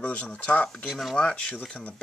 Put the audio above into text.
Brothers on the top, Game & Watch. You look in the